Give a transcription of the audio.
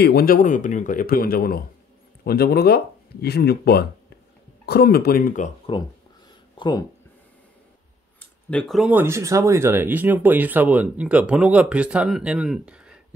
원자번호 몇 번입니까? Fe 원자번호. 원자번호가 26번. 크롬 몇 번입니까? 크롬. 크롬. 네, 크롬은 24번이잖아요. 26번, 24번. 그러니까 번호가 비슷한 애는